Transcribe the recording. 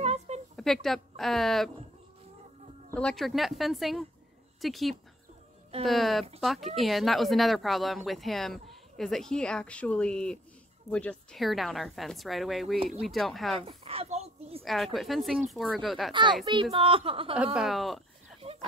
I picked up electric net fencing to keep the buck in. That was another problem with him, is that he actually would just tear down our fence right away. We don't have adequate fencing for a goat that size. He was about